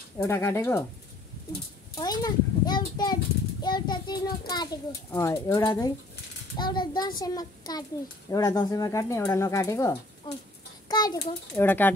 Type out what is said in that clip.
एउटा काटेको? होइन, एउटा चाहिँ नकाटेको। एउटा चाहिँ? एउटा दसैँमा काट्ने। एउटा दसैँमा काट्ने, एउटा नकाटेको? काटेको। एउटा।